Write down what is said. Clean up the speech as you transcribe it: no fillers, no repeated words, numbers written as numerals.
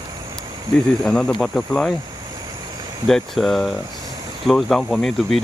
This is another butterfly that slows down for me to video.